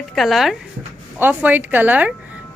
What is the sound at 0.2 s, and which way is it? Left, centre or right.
Speech, centre.